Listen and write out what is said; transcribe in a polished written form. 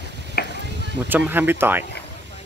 120 tỏi.